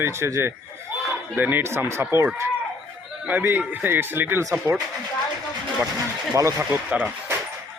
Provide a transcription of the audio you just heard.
হয়েছে যে they need some support, maybe it's little support, but ভালো থাকুক তারা।